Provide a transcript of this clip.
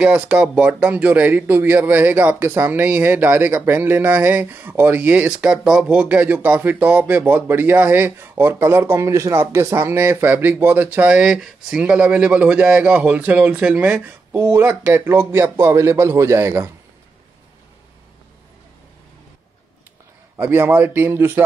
इसका बॉटम जो ready to wear रहेगा आपके सामने ही है, डायरेक्ट पहन लेना है। और ये इसका टॉप हो गया जो काफ़ी टॉप है, बहुत बढ़िया है। और कलर कॉम्बिनेशन आपके सामने है, फैब्रिक बहुत अच्छा है, सिंगल अवेलेबल हो जाएगा, होलसेल में पूरा कैटलॉग भी आपको अवेलेबल हो जाएगा। अभी हमारी टीम दूसरा।